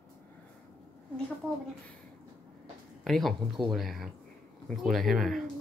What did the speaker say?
นี่ข้าวโพดไปเนี่ย อันนี้ของคุณครูอะไรครับ คุณครูอะไรให้มา?